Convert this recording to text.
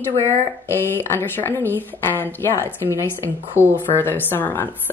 To wear a undershirt underneath, and yeah, it's gonna be nice and cool for those summer months.